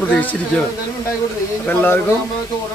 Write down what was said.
പ്രതീക്ഷിച്ചിരിക്കുകയാണ്. അപ്പം എല്ലാവർക്കും.